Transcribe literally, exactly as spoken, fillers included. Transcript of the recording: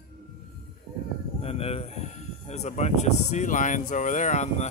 And uh, there's a bunch of sea lions over there on the